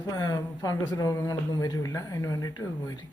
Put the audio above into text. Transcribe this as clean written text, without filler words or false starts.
Fungus രോഗങ്ങളൊന്നും വരില്ല. അതിന് വേണ്ടിയിട്ട് ഉപകരിക്കും.